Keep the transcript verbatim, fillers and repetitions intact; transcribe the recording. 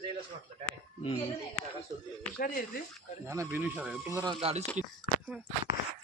हम्म. नाही ना, बिनहुशार आहे पण जरा गाडीच.